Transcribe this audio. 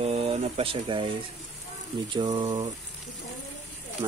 Ano pa siya guys, medyo.